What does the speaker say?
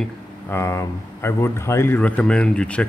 I would highly recommend you check